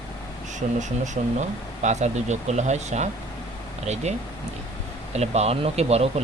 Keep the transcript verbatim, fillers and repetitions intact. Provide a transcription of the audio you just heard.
শূন্য শূন্য শূন্য, পাঁচ আর দুই যোগ করলে হয় সাত, আর এই যে দুই। তাহলে বাউন্নকে বর্গ করলে।